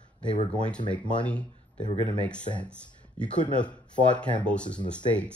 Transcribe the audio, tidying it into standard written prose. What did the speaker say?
They were going to make money. They were going to make sense. You couldn't have fought Kambosos in the States.